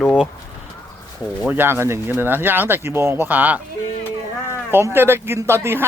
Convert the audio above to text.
ดู โหย่างกันอย่างนี้เลยนะย่างตั้งแต่กี่โมงพ่อค้า ตี 5 ผมจะได้กินตอนตี